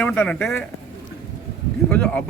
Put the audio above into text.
ఏమంటానంటే ఈరోజు.